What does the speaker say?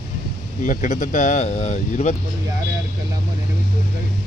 இல்லை, கிட்டத்தட்ட 20 யார் யாருக்கெல்லாமோ நினைவு தூண்கள்.